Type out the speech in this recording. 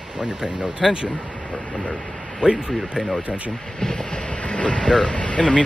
When you're paying no attention, or when they're waiting for you to pay no attention, they're in the meantime.